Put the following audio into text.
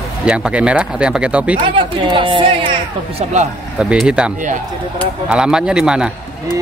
Yang pakai merah atau yang pakai topi? Pakai topi sebelah. Topi hitam. Iya. Alamatnya di mana? Di